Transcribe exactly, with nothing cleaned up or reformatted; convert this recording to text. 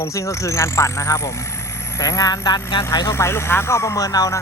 งซิ่งก็คืองานปั่นนะครับผม แต่งานดันงานไถทั่วไปลูกค้าก็ประเมินเอานะ